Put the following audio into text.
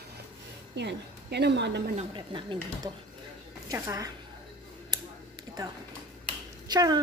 Yan. Yan ang mga laman ng ref namin dito. Tsaka, ito. Tcharam!